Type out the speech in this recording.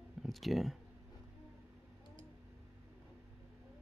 Okay.